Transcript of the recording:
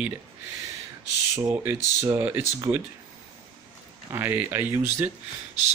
It. So it's good. I used it.